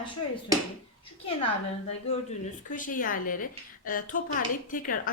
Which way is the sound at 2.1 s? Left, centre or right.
Centre.